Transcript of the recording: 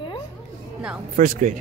No. First grade.